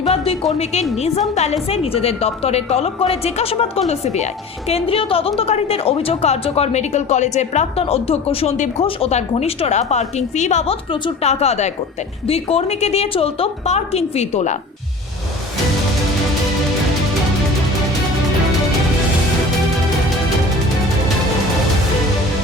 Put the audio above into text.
এবার দুই কর্মীকে নিজাম প্যালেসে নিজেদের দপ্তরে তলব করে জিজ্ঞাসাবাদ করল সিবিআই। কেন্দ্রীয় তদন্তকারীদের অভিযোগ, কার্যকর মেডিকেল কলেজের প্রাক্তন অধ্যক্ষ সন্দীপ ঘোষ ও তার ঘনিষ্ঠরা পার্কিং ফি বাবদ প্রচুর টাকা আদায় করতেন। দুই কর্মীকে দিয়ে চলত পার্কিং ফি তোলা।